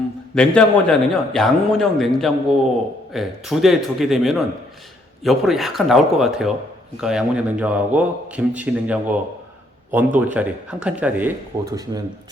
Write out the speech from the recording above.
냉장고자는요, 양문형 냉장고 두 대 두 개 되면은 옆으로 약간 나올 것 같아요. 그러니까 양문형 냉장고하고 김치 냉장고 원도짜리 한 칸짜리 그거 두시면.